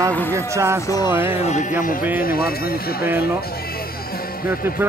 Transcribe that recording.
Lago ghiacciato, lo vediamo bene, guardate che bello. La temperatura.